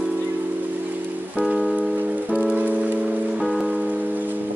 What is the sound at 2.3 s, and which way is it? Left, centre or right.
Music, centre.